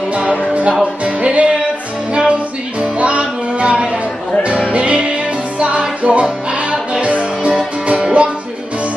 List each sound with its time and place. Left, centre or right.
0.4 s music: right
3.0 s music: right
3.7 s chatter: centre
4.6 s music: right